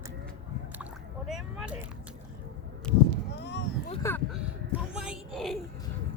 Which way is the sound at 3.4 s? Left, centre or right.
Left.